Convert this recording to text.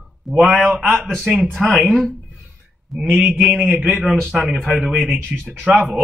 While at the same time, maybe gaining a greater understanding of how the way they choose to travel.